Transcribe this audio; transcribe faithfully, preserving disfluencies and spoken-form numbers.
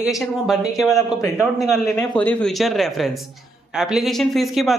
Application form भरने के बाद आपको प्रिंट आउट निकाल लेना है for your future reference. Application fees की बात।